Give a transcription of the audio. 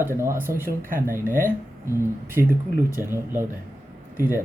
ကျွန်တော်ကအဆုံးရှုံးခံနိုင်တယ်။အဖြေတစ်ခုလိုချင်လို့လုပ်တယ်သိတယ်။